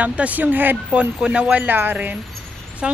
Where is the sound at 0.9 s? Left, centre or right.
Centre.